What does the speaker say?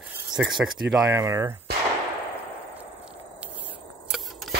660 diameter.